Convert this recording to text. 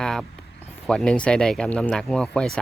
ครับ ขวดหนึ่งใส่ได้กับน้ำหนักงัวควาย